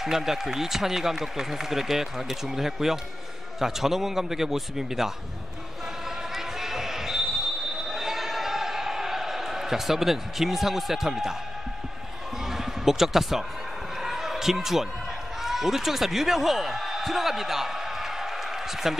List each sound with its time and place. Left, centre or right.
0.0 s speech: centre
6.0 s basketball bounce: centre
12.4 s a sound: centre
15.4 s speech: centre